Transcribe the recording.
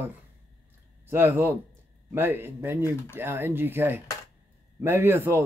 So I thought, maybe NGK, maybe I thought.